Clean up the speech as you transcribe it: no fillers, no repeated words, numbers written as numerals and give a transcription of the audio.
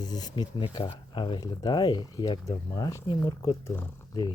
Зі смітника, а виглядає як домашній муркотун. Дивіться.